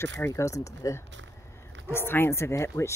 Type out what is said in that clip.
Perry goes into the science of it, which